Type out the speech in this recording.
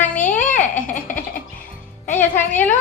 ทางนี้ ให้อยู่ทางนี้ลูก